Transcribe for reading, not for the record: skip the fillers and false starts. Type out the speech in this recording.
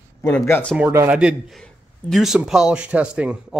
When I've got some more done, I did do some polish testing.